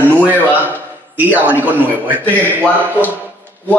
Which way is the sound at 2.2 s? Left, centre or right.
Left.